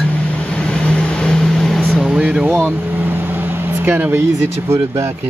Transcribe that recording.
So later on, it's kind of easy to put it back